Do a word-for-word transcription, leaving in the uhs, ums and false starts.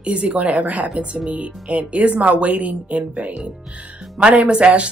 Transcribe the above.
Is it gonna ever happen to me? And is my waiting in vain? My name is Ashley.